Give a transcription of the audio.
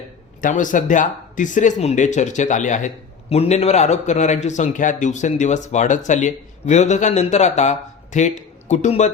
त्यामुळे सध्या तिसरेच मुंडे चर्चेत आले आहेत. मुंडेंवर आरोप करणाऱ्यांची संख्या दिवसेंदिवस वाढत चालली आहे. विरोधकांनंतर आता थेट कुटुंबात.